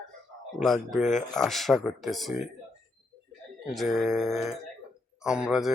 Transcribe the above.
লাগবে আশা করতেছি যে আমরা যে।